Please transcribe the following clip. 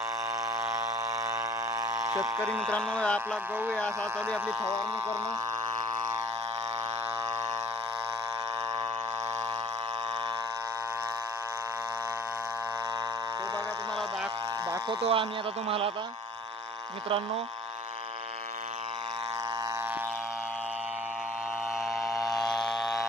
शेतकरी मित्रांनो, आपला गहू आहे असा चालू आहे आपली फवारणी करणं. तो बघा, तुम्हाला दाखवतो आम्ही आता तुम्हाला आता मित्रांनो.